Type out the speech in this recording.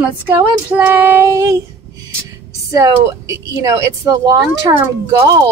Let's go and play. So, you know, it's the long-term goal.